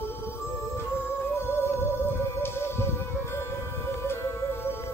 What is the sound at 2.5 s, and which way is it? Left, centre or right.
Music, left.